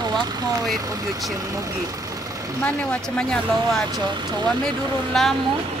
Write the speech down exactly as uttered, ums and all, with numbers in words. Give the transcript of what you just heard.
Wakowe odiochieng' mogik. Mano e wach manyalo wacho to wameduru lamo.